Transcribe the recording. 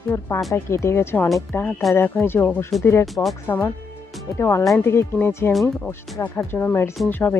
ওর পাটা কেটে গেছে অনেকটা। তাই দেখো এই যে ওষুধের এক বক্স আমার, এটা অনলাইন থেকে কিনেছি আমি, ওষুধ রাখার জন্য, মেডিসিন সব।